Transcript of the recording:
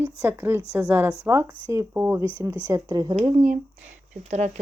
Крильця зараз в акції по 83 гривні, 1,5.